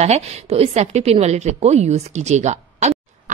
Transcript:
है, तो इस सेफ्टी पिन वाले ट्रिक को यूज कीजिएगा।